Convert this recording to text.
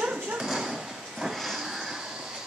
Jump, jump.